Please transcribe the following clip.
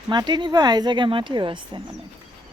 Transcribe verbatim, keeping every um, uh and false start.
মাটি নিবা? এই জায়গায় মাটিও আছে অনেক।